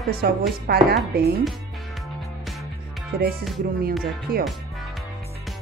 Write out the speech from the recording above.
Pessoal, vou espalhar bem. Tirar esses gruminhos aqui, ó.